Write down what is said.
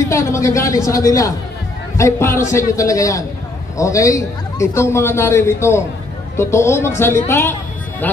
Na manggagaling sa kanila ay para sa inyo talaga yan. Okay? Itong mga naririto, totoo magsalita.